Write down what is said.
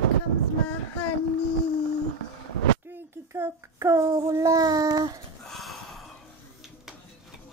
Comes my honey, drinking Coca-Cola.